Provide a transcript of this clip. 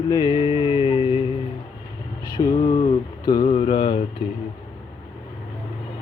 সুপ্ত রাতে।